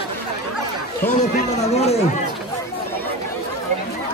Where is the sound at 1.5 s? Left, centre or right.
Left.